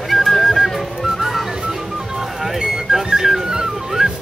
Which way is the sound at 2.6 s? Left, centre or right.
Centre.